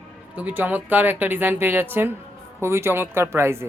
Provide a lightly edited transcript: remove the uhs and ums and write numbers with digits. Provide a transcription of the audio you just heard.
খুবই চমৎকার একটা ডিজাইন পেয়ে যাচ্ছেন খুবই চমৎকার প্রাইসে।